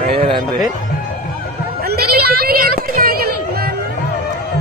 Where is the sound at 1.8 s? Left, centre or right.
Right.